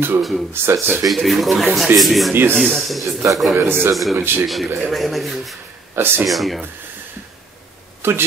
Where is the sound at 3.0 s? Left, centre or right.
Right.